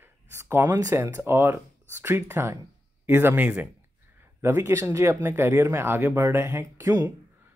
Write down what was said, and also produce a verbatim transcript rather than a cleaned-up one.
Common sense और street time is amazing. Ravi Kishan ji अपने career में आगे बढ़ रहे हैं, क्यों?